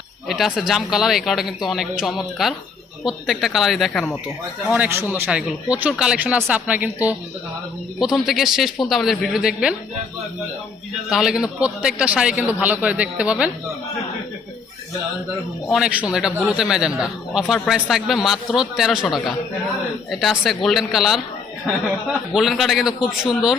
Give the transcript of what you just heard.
এটা আছে জাম কালার, এই কালারটা কিন্তু অনেক চমৎকার। প্রত্যেকটা কালারই দেখার মতো, অনেক সুন্দর শাড়িগুলো। প্রচুর কালেকশন আছে, আপনারা কিন্তু প্রথম থেকে শেষ পর্যন্ত আমাদের ভিডিও দেখবেন, তাহলে কিন্তু প্রত্যেকটা শাড়ি কিন্তু ভালো করে দেখতে পাবেন। অনেক সুন্দর। এটা ব্লুতে magenta, offer price থাকবে মাত্র 1300 টাকা। এটা আছে golden colour, golden কালারটা কিন্তু খুব সুন্দর।